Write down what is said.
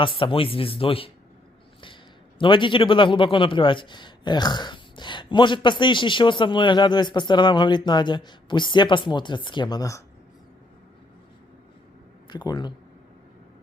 С самой звездой. Но водителю было глубоко наплевать. Эх, может, постоишь еще со мной, оглядываясь по сторонам, говорит Надя. Пусть все посмотрят, с кем она. Прикольно.